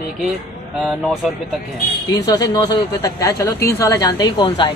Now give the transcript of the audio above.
लेके 900 रुपये तक है। 300 से 900 रुपये तक का है। चलो 300 वाला जानते ही कौन सा है।